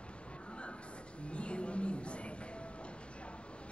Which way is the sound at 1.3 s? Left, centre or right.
Left.